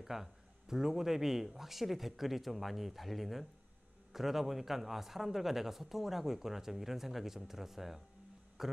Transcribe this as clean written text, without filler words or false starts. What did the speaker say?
그러니까 블로그 대비 확실히 댓글이 좀 많이 달리는, 그러다 보니까 아, 사람들과 내가 소통을 하고 있구나, 좀 이런 생각이 좀 들었어요.